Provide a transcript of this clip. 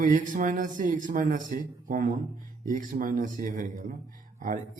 X minus a, x minus a common, x minus a হয়ে গেল। আর।